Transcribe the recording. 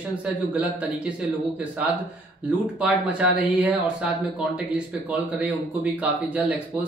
है जो गलत तरीके से लोगों के साथ लूटपाट मचा रही है और साथ में कॉन्टेक्ट लिस्ट पे कॉल कर रही है, उनको भी काफी जल्द एक्सपोज।